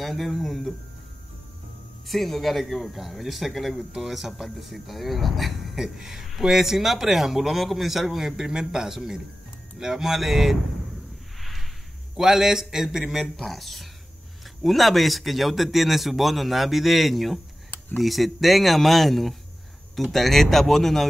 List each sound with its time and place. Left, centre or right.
0.0 s a man's voice: centre
2.0 s a man's voice: centre
12.2 s a man's voice: centre